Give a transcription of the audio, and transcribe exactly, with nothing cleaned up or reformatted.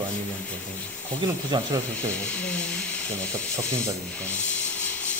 아니면 저기 거기는 굳이 안 칠하셔도 돼요. 네. 그건 어차피 접힌 자리니까.